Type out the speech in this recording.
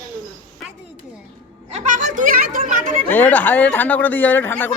এটা হাই ঠান্ডা করে দিয়ে, এটা ঠান্ডা করে।